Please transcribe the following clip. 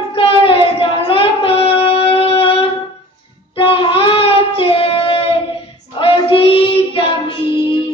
করে জ্বালাপন তাহাতে অধিক আমি।